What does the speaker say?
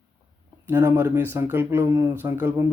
నేను మరి మీ సంకల్పం.